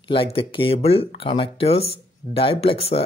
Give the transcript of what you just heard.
like the cable, connectors, diplexer